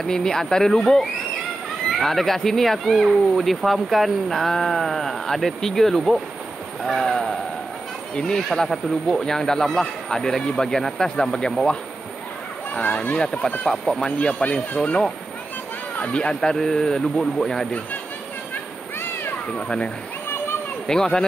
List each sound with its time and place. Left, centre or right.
0.0 s speech: centre
12.8 s speech: left
13.2 s speech: centre
14.0 s speech: left
16.0 s speech: left; by 17.6 s centre
19.5 s speech: left
20.8 s speech: centre